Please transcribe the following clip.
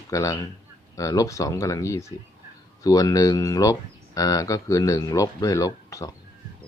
กำลัง ลบ2กำลัง20ส่วน1ลบ r ก็คือ1ลบด้วยลบ2